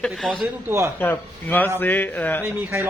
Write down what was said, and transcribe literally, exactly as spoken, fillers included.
ไปขอซื้อทุกตัว ครับง้อซื้อเอ่อ ไม่มีใคร